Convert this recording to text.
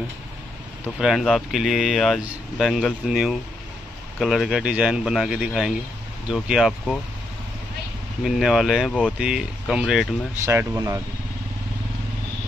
तो फ्रेंड्स, आपके लिए ये आज bangles new colour का डिज़ाइन बना के दिखाएंगे, जो कि आपको मिलने वाले हैं बहुत ही कम रेट में सेट बना के।